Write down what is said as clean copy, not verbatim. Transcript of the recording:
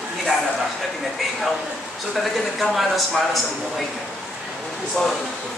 Nilalabas niya, tinatake out. So talaga nagkamalas-malas ang buhay niya. So,